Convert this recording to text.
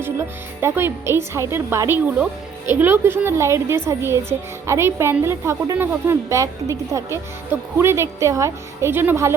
ছিল। দেখো এই সাইডের বাড়িগুলো, এগুলোও কি সুন্দর লাইট দিয়ে সাজিয়েছে। আর এই প্যান্ডেলের ঠাকুরটা না সবসময় ব্যাক দিকে থাকে, তো ঘুরে দেখতে হয়, এই জন্য ভালো।